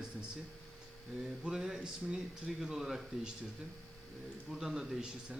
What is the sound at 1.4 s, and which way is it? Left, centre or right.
A man's voice, centre.